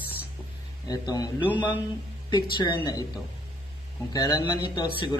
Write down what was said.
Itong lumang picture na ito. Kung kailan man ito, siguro.